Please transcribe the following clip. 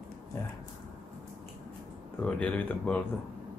Ya. Tuh dia lebih tebal tuh.